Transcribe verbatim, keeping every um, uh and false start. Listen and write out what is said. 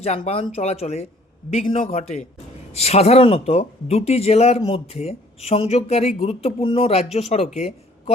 যানবাহন চলাচলে বিঘ্ন ঘটে। সাধারণত দুটি জেলার মধ্যে সংযোগকারী গুরুত্বপূর্ণ রাজ্য সড়কে।